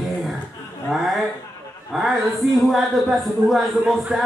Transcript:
Care. All right? All right, let's see who had the best, who has the most.